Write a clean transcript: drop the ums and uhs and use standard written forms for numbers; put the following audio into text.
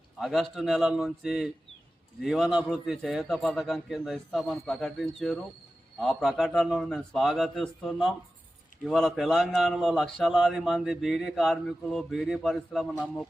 August నెల నుంచి జీవనభృతి చేయూత పథకం కింద ఇస్తామని ప్రకటించారు. ఆ ప్రకటనను మేము స్వాగతిస్తున్నాం. ఇవాళ తెలంగాణలో లక్షలాది మంది బీడీ కార్మికులు, బీడీ పరిశ్రమ నమ్ముకు.